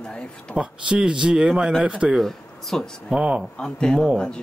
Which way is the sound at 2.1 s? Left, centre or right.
Centre.